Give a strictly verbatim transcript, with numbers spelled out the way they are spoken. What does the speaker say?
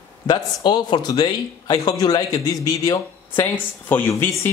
That's all for today. I hope you liked this video. Thanks for your visit.